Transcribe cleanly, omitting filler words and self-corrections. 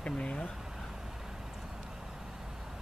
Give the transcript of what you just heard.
Mia.